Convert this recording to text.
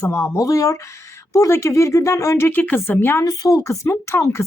Basamağım oluyor. Buradaki virgülden önceki kısım yani sol kısmın tam kısmı.